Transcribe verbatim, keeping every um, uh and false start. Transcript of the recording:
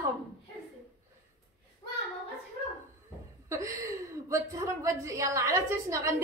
حبسي ماما بغات تهرب. بتهرب بتجي. يلا عرفتوا شنو غندير؟